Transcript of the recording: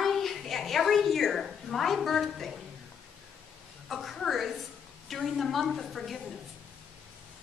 Every year, my birthday occurs during the month of forgiveness.